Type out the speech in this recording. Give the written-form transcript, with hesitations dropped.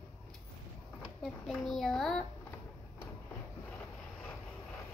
Lift the needle up.